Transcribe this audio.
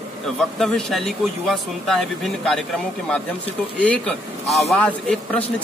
वक्तव्य शैली को युवा सुनता है विभिन्न कार्यक्रमों के माध्यम से, तो एक आवाज, एक प्रश्न।